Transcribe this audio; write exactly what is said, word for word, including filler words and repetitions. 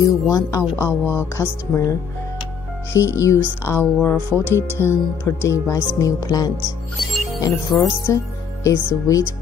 One of our customer, he used our forty ton per day rice mill plant. And first is wheat.